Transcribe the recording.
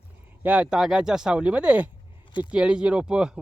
या तागाच्या सावलीमध्ये ही केळीची रोपं.